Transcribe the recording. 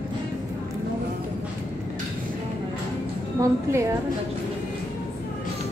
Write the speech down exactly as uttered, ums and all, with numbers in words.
Montclair.